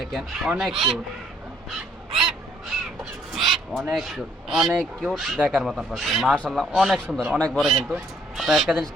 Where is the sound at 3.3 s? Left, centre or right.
Centre.